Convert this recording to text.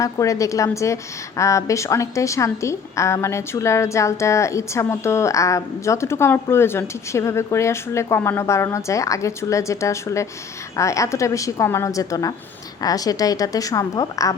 করে দেখলাম যে বেশ অনেকটাই শান্তি, মানে চুলার জালটা ইচ্ছা মতো যতটুকু আমার প্রয়োজন ঠিক সেভাবে করে আসলে কমানো বাড়ানো যায়। আগের চুলায় যেটা আসলে এতটা বেশি কমানো যেত না, সেটা এটাতে সম্ভব।